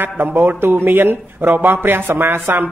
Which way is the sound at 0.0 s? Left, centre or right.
Right.